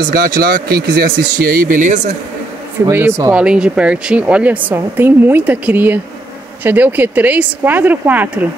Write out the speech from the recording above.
Resgate lá, quem quiser assistir aí, beleza? Filmei o pólen de pertinho. Olha só, tem muita cria. Já deu o quê? 3, 4 ou 4?